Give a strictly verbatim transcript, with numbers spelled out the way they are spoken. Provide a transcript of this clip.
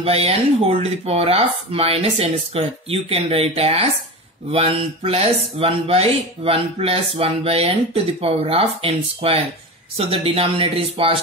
By n whole to the power of minus n square. You can write as one plus one by one plus one by n to the power of n square. So the denominator is positive.